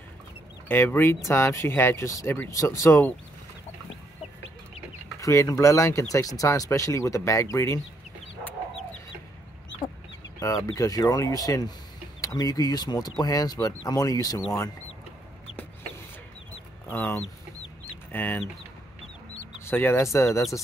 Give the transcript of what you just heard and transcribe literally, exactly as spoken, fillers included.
Every time she hatches, every so so creating bloodline can take some time, especially with the bag breeding, uh, because you're only using, I mean, you could use multiple hands, but I'm only using one. Um, and so yeah, that's the that's the.